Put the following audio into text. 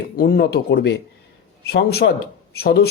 উন্নত করবে। সংসদ সদস্য।